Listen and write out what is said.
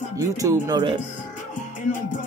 YouTube know that.